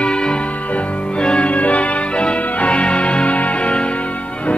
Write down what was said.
(no speech)